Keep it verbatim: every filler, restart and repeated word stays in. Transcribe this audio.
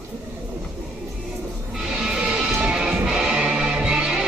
(no speech)